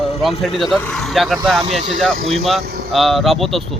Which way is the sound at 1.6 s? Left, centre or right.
Right.